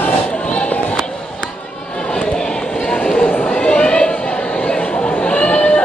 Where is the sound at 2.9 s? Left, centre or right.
Left.